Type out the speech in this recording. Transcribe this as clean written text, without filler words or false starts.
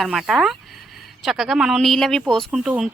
అనమాట. చక్కగా మనం నీళ్ళు అవి పోసుకుంటూ ఉంటే.